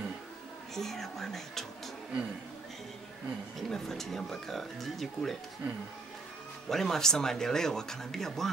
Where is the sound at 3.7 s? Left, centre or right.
Centre.